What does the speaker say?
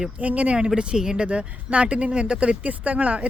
എങ്ങനെയാണ് ഇവിടെ ചെയ്യേണ്ടത്, നാട്ടിൽ നിന്നും എന്തൊക്കെ വ്യത്യസ്തങ്ങളാണ്.